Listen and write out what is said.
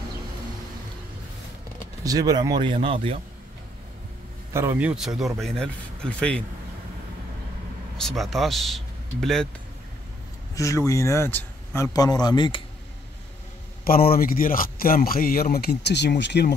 جيب العموريه ناضيه، ضربه 149,000، 2017، بلاد جوج لوينات مع ال panoramique. ال panoramique ديالها خدام مخير، ما كاين حتى شي مشكل.